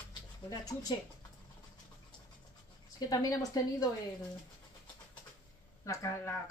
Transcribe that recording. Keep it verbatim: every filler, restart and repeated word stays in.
Huele a chuche. Es que también hemos tenido el, la, la